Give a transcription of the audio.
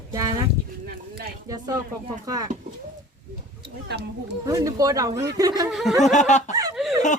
อย่านะ อย่าซอกของของข้า ไม่ตำหุ่ง เฮ้ยนี่โปเดาเลย